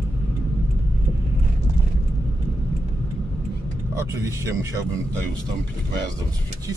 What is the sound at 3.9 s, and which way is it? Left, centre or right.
Speech, centre.